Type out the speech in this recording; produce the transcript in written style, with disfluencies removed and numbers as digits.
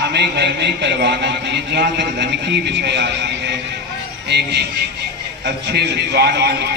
हमें घर में करवाना चाहिए। जहाँ तक धन की विषय आती है, एक अच्छे विद्वान मूर्ति।